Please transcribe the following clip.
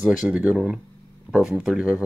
Is actually the good one, apart from the 3500.